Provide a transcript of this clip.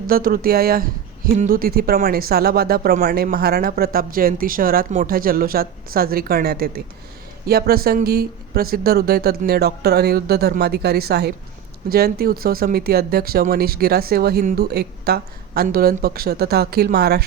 शुद्ध तृतीया या हिंदू तिथीप्रमाणे सालाबादाप्रमाणे महाराणा प्रताप जयंती शहरात मोठ्या जल्लोषात साजरी करण्यात येते. या प्रसंगी प्रसिद्ध हृदयतज्ज्ञ डॉक्टर अनिरुद्ध धर्माधिकारी साहेब, जयंती उत्सव समिती अध्यक्ष मनीष गिरासे व हिंदू एकता आंदोलन पक्ष तथा अखिल महाराष्ट्र.